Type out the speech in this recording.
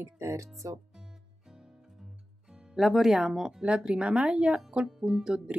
Il terzo. Lavoriamo la prima maglia col punto dritto.